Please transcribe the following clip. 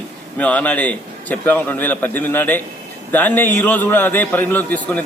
మేము ఆనాడే చెప్పాము, 2018 నాడే. దాన్నే ఈ రోజు కూడా అదే పరిగణలో తీసుకుని.